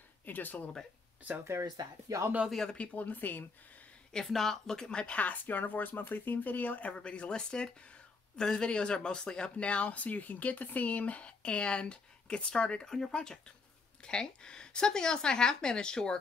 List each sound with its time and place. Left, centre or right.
0.2 s speech: left
1.4 s speech: right
2.7 s speech: left
4.1 s speech: centre
5.2 s speech: left; by 16.2 s centre